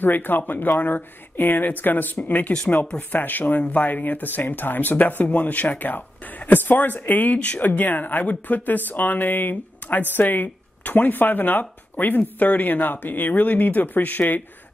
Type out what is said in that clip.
Great compliment garner, and it's going to make you smell professional and inviting at the same time. So definitely one to check out. As far as age, again, I would put this on a, I'd say 25 and up, or even 30 and up. You really need to appreciate